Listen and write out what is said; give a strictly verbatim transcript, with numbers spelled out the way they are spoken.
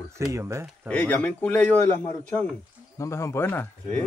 Sí, hombre. Eh, ya me enculé yo de las Maruchan. No, hombre, son buenas. Sí.